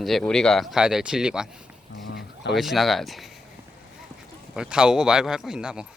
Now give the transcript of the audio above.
이제 우리가 가야 될 진리관. 거기 지나가야 돼. 뭘 다 오고 말고 할 거 있나 뭐.